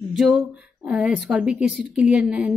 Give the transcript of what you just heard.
जो ascorbic acid के लिए।